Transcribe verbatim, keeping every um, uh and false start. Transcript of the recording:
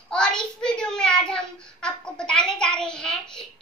और इस वीडियो में आज हम आपको बताने जा रहे हैं।